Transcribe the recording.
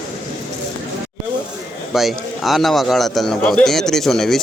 ભાઈ, આ નવા કાળા તલનો ભાવ 3320.